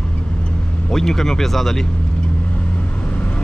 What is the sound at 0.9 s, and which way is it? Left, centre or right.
Speech, centre.